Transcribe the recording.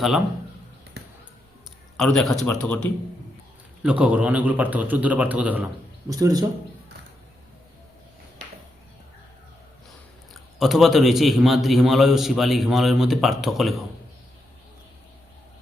দেখালাম, আরও দেখাচ্ছি পার্থক্যটি, লক্ষ্য করো অনেকগুলো পার্থক্য, 14টা পার্থক্য দেখালাম, বুঝতে পেরেছ? অথবাতে রয়েছে হিমাদ্রি হিমালয় ও শিবালিক হিমালয়ের মধ্যে পার্থক্য লেখো।